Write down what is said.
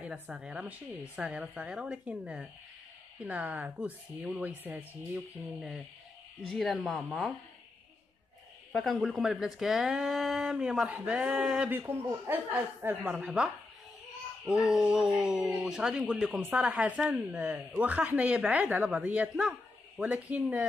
عائلة صغيرة، ماشي صغيرة صغيرة، ولكن كاينه عكوسي والويساتي وكاينين جيران ماما. فكنقول لكم البنات كاملين مرحبا بكم وألف الف الف مرحبا. وش غادي نقول لكم صراحة، واخا حنايا بعاد على بعضياتنا، ولكن.